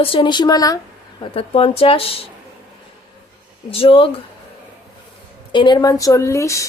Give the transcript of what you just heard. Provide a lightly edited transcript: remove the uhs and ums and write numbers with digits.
শ্রেণী সীমানা অর্থাৎ 50 যোগ এন এর মান 40।